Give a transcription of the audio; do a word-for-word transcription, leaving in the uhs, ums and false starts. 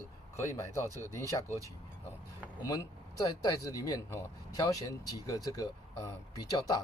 可以买到这个林下枸杞啊。我们在袋子里面哈挑选几个这个啊比较大。